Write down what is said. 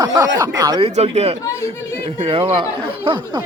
அதையும் சொல்லிட்டேன். ஏமா.